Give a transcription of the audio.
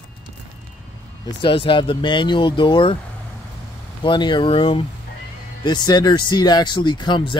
This does have the manual door, plenty of room. This center seat actually comes